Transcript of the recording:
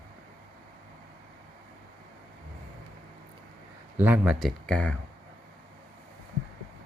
ล่างมา 79